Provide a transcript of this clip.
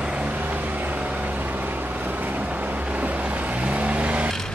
(no speech)